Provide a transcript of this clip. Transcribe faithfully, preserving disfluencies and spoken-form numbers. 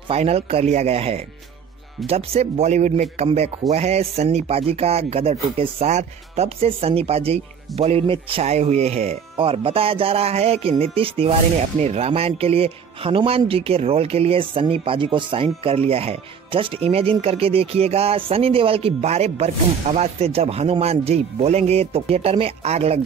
Final कर लिया गया है। जब से बॉलीवुड में कमबैक हुआ है सन्नी पाजी का गदर टू के साथ, तब से सन्नी पाजी बॉलीवुड में छाए हुए हैं। और बताया जा रहा है कि नीतीश तिवारी ने अपने रामायण के लिए हनुमान जी के रोल के लिए सन्नी पाजी को साइन कर लिया है। जस्ट इमेजिन करके देखिएगा, सनी देओल की भारे भरकम आवाज से जब हनुमान जी बोलेंगे तो थिएटर में आग लग।